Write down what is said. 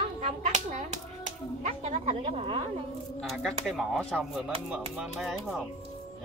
Không cắt nữa, cắt cho nó thành cái mỏ này. À, cắt cái mỏ xong rồi mới ấy phải không?